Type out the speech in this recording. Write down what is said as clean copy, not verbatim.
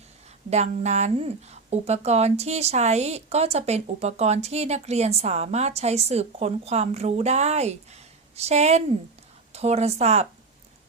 ดังนั้น อุปกรณ์ที่ใช้ก็จะเป็นอุปกรณ์ที่นักเรียนสามารถใช้สืบค้นความรู้ได้ เช่น โทรศัพท์